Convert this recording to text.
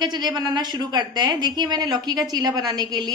चलिए बनाना शुरू करते हैं। देखिए, मैंने लौकी का चीला बनाने के लिए